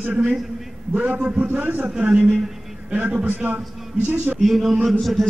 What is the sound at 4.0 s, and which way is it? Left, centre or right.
Speech, right.